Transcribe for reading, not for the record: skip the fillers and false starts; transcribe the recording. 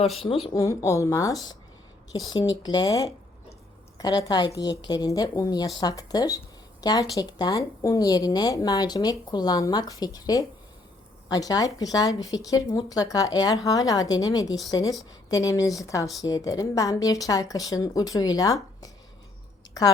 Biliyorsunuz un olmaz. Kesinlikle Karatay diyetlerinde un yasaktır. Gerçekten un yerine mercimek kullanmak fikri acayip güzel bir fikir. Mutlaka eğer hala denemediyseniz denemenizi tavsiye ederim. Ben bir çay kaşığının ucuyla.